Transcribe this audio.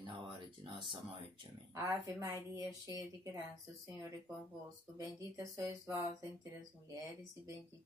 E na hora de nossa morte. Amém. Ave Maria, cheia de graça, o Senhor é convosco. Bendita sois vós entre as mulheres, e bendito